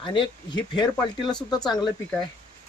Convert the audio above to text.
आणि ही फेरपालटीला सुद्धा चांगलं पीक आहे.